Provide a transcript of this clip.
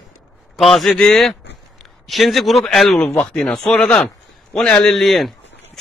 Qazidir. İkinci qrup əlil olub vaxtı ilə. Sonradan onun əlilliyin.